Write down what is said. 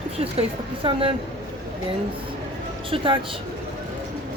Wszystko jest opisane, więc czytać.